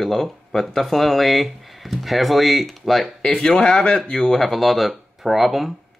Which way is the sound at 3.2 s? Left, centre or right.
Left.